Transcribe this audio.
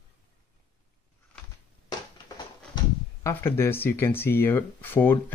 After this, you can see a Ford